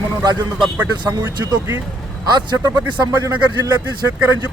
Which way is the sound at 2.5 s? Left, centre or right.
Right.